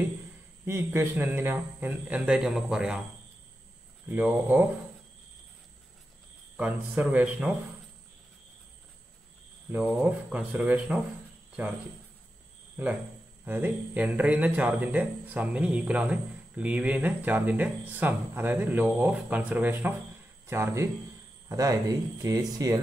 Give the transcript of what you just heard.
ഈ ഇക്വേഷൻ എന്തായിട്ട് നമുക്ക് പറയാം? Law of conservation of charge, അല്ലേ? അതായത് എൻ്റർ ചെയ്യുന്ന ചാർജിൻ്റെ സമ്മിന് ഈക്വലാണ് ലീവ് ചെയ്യുന്ന ചാർജിൻ്റെ സം. അതായത് law of conservation of charge. അതായത് KCL.